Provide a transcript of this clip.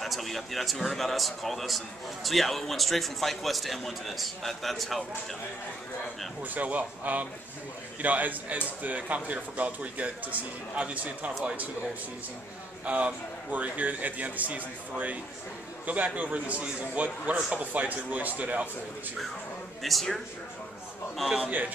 That's how we got. That's who heard about us, called us, and so yeah, it went straight from FightQuest to M1 to this. That's how it worked out. Yeah. Works out well. You know, as the commentator for Bellator, you get to see obviously a ton of fights through the whole season. We're here at the end of season 3. Go back over the season. What are a couple fights that really stood out for you this year? This year? Yeah,